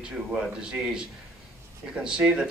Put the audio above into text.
To disease. You can see the